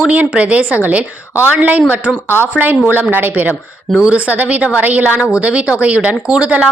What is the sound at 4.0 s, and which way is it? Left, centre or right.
A woman's voice, right.